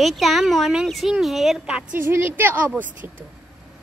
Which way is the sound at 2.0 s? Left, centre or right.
Right.